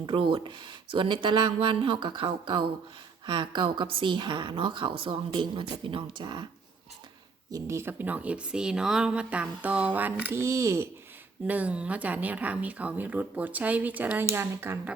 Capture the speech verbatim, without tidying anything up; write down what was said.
รูด ส่วนในตารางวันเฮากับเขาเก่าหาเก่ากับสี่หาเนาะเขาซองเด้งเนาะจ้ะพี่น้องจ้า ยินดีกับพี่น้อง FC เนาะมาตามต่อวันที่ หนึ่งเนาะจ้ะแนวทางมีเขามีรุดโปรดใช้วิจารณญาณในการรับ